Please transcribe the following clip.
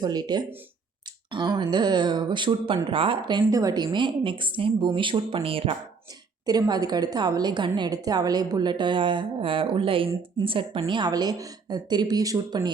சொல்லிட்டு வந்து ஷூட் பண்ணுறா. ரெண்டு வாட்டியுமே நெக்ஸ்ட் டைம் பூமி ஷூட் பண்ணிடுறா. திரும்ப அதுக்கு அடுத்து அவளே கன் எடுத்து அவளே புல்லட்டை உள்ளே இன்சர்ட் பண்ணி அவளே திருப்பியும் ஷூட் பண்ணி.